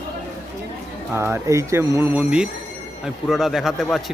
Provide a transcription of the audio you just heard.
আর এই যে মূল মন্দির, আমি পুরোটা দেখাতে পারছি।